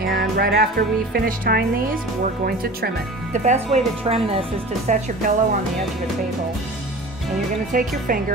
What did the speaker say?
And right after we finish tying these, we're going to trim it. The best way to trim this is to set your pillow on the edge of a table. And you're going to take your finger.